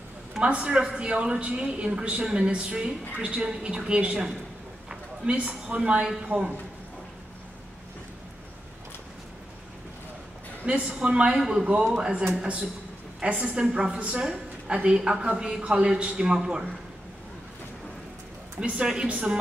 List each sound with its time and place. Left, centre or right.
0.4 s a woman's voice: right
10.6 s a woman's voice: right
15.0 s a man's voice: centre
18.6 s a man's voice: centre